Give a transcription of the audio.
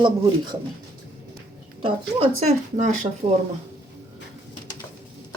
Б горіхами. Так, ну а це наша форма.